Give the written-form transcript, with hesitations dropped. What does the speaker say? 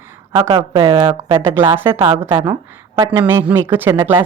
ఒక పెద్ద గ్లాసే తాగుతాను. బట్ నేను మీకు చిన్న గ్లాస్.